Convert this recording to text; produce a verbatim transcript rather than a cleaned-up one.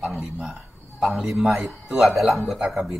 Panglima. Panglima itu adalah anggota kabinet.